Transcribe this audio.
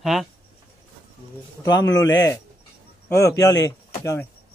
ဟမ် သွားမလို့လဲ။ ပြောလေ ပြောမယ်။